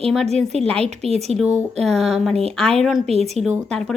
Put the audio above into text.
Emergency light পেয়েছিল, মানে iron পেয়েছিল, তারপরে।